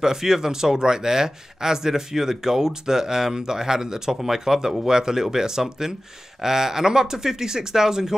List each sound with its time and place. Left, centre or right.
0.0 s speech: centre